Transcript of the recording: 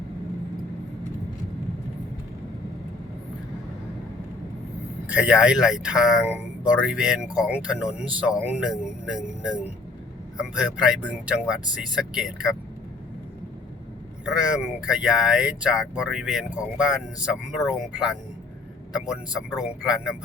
ขยายไหลทางบริเวณของถนน 2111 อำเภอไพรบึงจังหวัดศรีสะเกษครับ เริ่มขยายจากบริเวณของบ้านสำโรงพลัน ตำบลสำโรงพลันอำเภอ